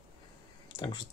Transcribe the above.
Także.